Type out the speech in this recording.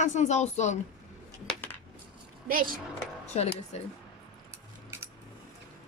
Şansınız olsun. 5. Şöyle göstereyim.